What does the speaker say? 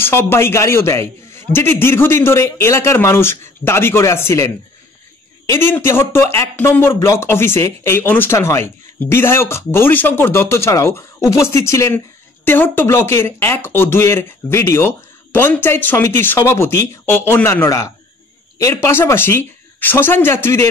সববাহী গাড়িও দেয়, যেটি দীর্ঘদিন ধরে এলাকার মানুষ দাবি করে আসছিলেন। এদিন তেহট্ট ১ নম্বর ব্লক অফিসে এই অনুষ্ঠান হয়। বিধায়ক গৌরীশঙ্কর দত্ত ছাড়াও উপস্থিত ছিলেন তেহট্ট ব্লকের ১ ও ২-এর বিডিও, পঞ্চায়েত সমিতির সভাপতি ও অন্যান্যরা। এর পাশাপাশি শ্মশান যাত্রীদের।